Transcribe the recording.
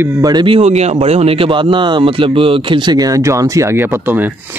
बड़े भी हो गया, बड़े होने के बाद ना मतलब खिल से गया, जान सी आ गया पत्तों में।